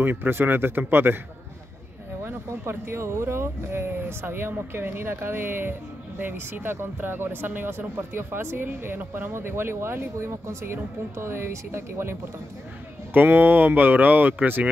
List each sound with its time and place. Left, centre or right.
0.0 s speech: right
2.2 s speech: right
13.1 s speech: right